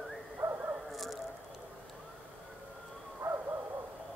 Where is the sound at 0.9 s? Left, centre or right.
Centre.